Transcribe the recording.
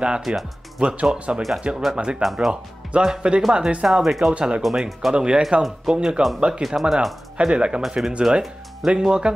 Thì vượt trội so với cả chiếc Red Magic 8 Pro. Rồi, vậy thì các bạn thấy sao về câu trả lời của mình? Có đồng ý hay không? Cũng như còn bất kỳ thắc mắc nào, hãy để lại comment phía bên dưới. Link mua các